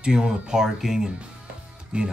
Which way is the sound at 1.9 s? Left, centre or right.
Right.